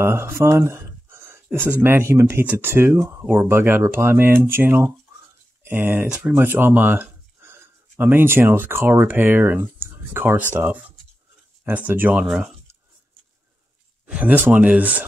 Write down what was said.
Fun. This is Mad Human Pizza 2, or Bug-Eyed Replyman channel. And it's pretty much all my main channel is car repair and car stuff. That's the genre. And this one is